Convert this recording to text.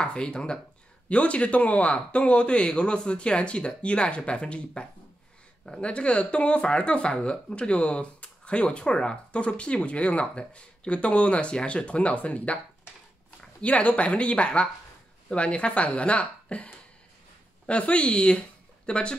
肥等等。尤其是东欧啊，东欧对俄罗斯天然气的依赖是100%啊。那这个东欧反而更反俄，这就很有趣儿啊。都说屁股决定脑袋，这个东欧呢显然是臀脑分离的，依赖都100%了，对吧？你还反俄呢？所以对吧？这。